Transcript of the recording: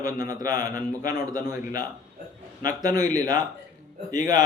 ಬಂದು ನನ್ನ ಹತ್ರ ನನ್ನ ಮುಖ ನೋಡ್ತಾನೂ ಇರಲಿಲ್ಲ, ನಗ್ತಾನೂ ಇರಲಿಲ್ಲ. ಈಗ.